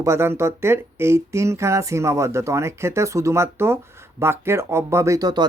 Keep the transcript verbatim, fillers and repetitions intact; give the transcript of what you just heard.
উপাদান তত্ত্বের এই তিনখানা সীমাবদ্ধতা। অনেক ক্ষেত্রে শুধুমাত্র বাক্যের অব্যবহৃত।